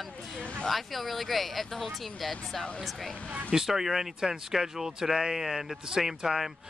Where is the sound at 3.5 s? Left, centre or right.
Centre.